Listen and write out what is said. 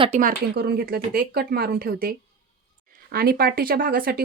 साठी मार्किंग करून घेतलं, तिथे एक कट मारून ठेवते. आणि पाठीच्या भागासाठी.